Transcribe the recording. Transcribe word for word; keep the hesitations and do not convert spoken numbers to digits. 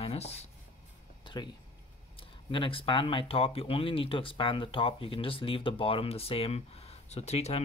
Minus three. I'm gonna expand my top. You only need to expand the top. You can just leave the bottom the same. So three times